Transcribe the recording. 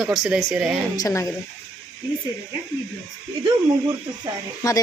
ಕೊಡ್ಸಿದೆ ಈ ಸೀರೆ ಚೆನ್ನಾಗಿದೆ. ಈ ಸೀರೆಗೆ ಈ ಬ್ಲೌಸ್. ಇದು ಮುಹೂರ್ತ ಸ್ಯಾರಿ. ಅದೇ.